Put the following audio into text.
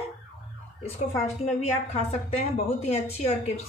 इसको फास्ट में भी आप खा सकते हैं, बहुत ही अच्छी और।